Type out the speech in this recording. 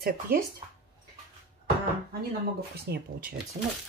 Рецепт есть. Они намного вкуснее получаются. Ну,